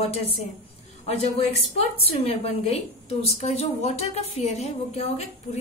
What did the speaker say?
Water से। और जब वो एक्सपर्ट स्विमर बन गई तो उसका जो वाटर का फियर है वो क्या हो गया, पूरी।